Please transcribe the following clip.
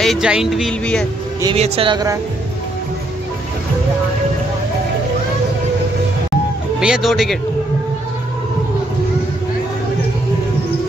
ये giant wheel भी है, ये भी अच्छा लग रहा है। भैया 2 टिकट।